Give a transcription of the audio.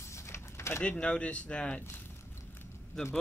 I did notice that the